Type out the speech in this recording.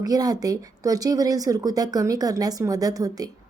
राहते, त्वचेवरील सुरकुत्या कमी करण्यास मदत होते.